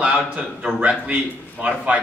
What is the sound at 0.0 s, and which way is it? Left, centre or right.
A man's voice, centre.